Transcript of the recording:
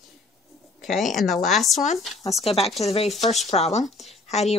Okay, and the last one, let's go back to the very first problem. How do you